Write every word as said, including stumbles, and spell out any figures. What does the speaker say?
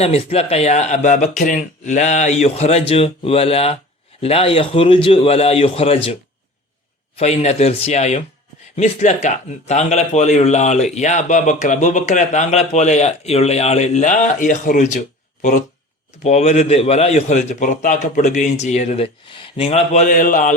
മിസ്ലക യാ അബാബക്രിൻ ലാ യുഖ്റജു വലാ ലാ യഖ്റുജു വലാ യുഖ്റജു. ഫൈന തീർച്ചയായും, മിസ്ലക്ക താങ്കളെ പോലെയുള്ള ആള്, യാ അബാബക്കർ അബൂബക്കറെ താങ്കളെ പോലെയുള്ള ആള്, ലാ യഖ്റുജു പുറത്ത് പോവരുത്, വലാ യുഖ്റജു പുറത്താക്കപ്പെടുകയും ചെയ്യരുത്. നിങ്ങളെ പോലെയുള്ള ആൾ.